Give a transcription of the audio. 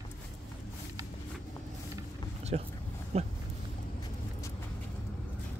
Let's go. Come on.